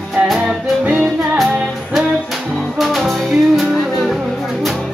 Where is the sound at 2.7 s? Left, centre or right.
Centre.